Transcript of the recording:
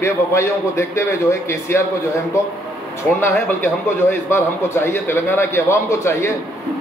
बेवफाइयों को देखते हुए जो है केसीआर को जो है हमको छोड़ना है, बल्कि हमको जो है इस बार हमको चाहिए, तेलंगाना की आवाम को चाहिए।